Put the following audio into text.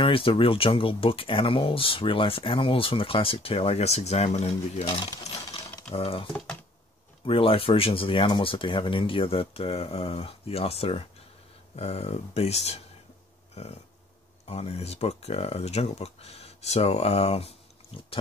The real Jungle Book animals, real life animals from the classic tale, I guess examining the real life versions of the animals that they have in India that the author based on in his book, The Jungle Book. So,